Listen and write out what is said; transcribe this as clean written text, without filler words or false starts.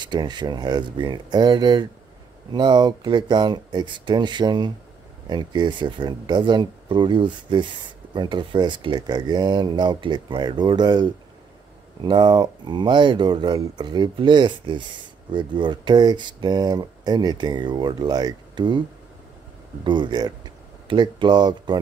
Extension has been added. Now click on extension. In case if it doesn't produce this interface, click again. Now click MyDoodle. Now MyDoodle, replace this with your text, name, anything you would like to do that. Click clock.